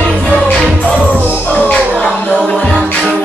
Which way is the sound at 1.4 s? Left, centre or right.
Left.